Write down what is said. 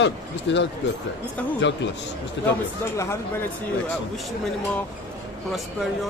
Mr. Doug's birthday. Mr. Who? Douglas. Mr. Douglas. Mr. Douglas, happy birthday to you. I wish you many more prosperous.